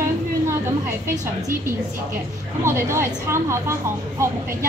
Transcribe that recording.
圈啦，咁係非常之便捷嘅。咁我哋都係參考翻項目嘅。